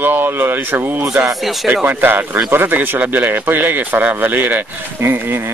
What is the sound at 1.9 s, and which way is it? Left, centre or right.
Speech, right.